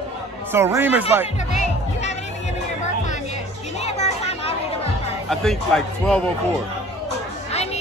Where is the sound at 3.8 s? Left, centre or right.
Centre.